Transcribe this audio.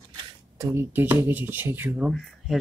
Tabii gece gece çekiyorum. Her